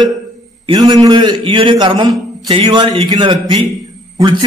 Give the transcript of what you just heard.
ഇത് നിങ്ങൾ ഈ ഒരു കർമ്മം ചെയ്യുവാൻ ഇരിക്കുന്ന വ്യക്തി കുളിച്ച്